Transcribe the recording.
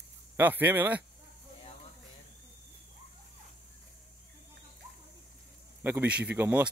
É uma fêmea, né? É uma fêmea. Como é que o bichinho fica manso?